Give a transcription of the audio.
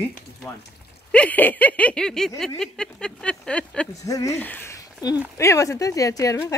This one. It's heavy. It's heavy. उयो बस्छ त, चेयरमा।